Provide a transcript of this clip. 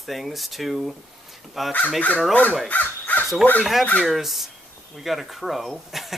Things to make it our own way. So what we have here is we got a crow.